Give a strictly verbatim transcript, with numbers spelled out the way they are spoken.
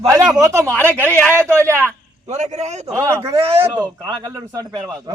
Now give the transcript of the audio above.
અલ્યા, વો તો મારે ઘરે આયો તો અલ્યા. તોરે ઘરે આવ્યો તો? હા. ઘરે આયો તો. પેલો કાળા કલર નું શર્ટ પહેરવા હતો.